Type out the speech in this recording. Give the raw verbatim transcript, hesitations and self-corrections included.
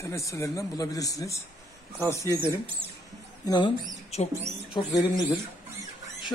İnternet sitelerinden bulabilirsiniz. Tavsiye ederim. İnanın çok çok verimlidir.